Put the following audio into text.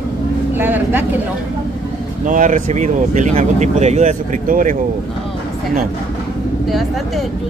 La verdad que no. ¿No ha recibido, Tilín, algún tipo de ayuda de suscriptores o...? No, o sea, no. De bastante.